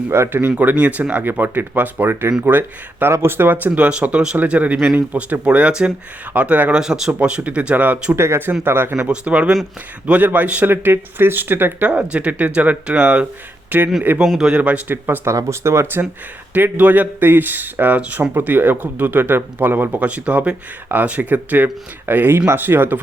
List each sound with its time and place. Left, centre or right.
0.1 s speech: right
3.8 s speech: right
6.7 s speech: centre; by 8.1 s right
8.1 s speech: right
9.0 s speech: centre; by 11.9 s right
12.1 s speech: right
14.3 s speech: centre
15.4 s speech: right
16.6 s speech: right